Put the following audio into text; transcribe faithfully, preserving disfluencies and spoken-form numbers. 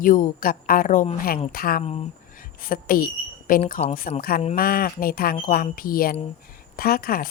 อยู่กับอารมณ์แห่งธรรม สติเป็นของสำคัญมากในทางความเพียร ถ้าขาด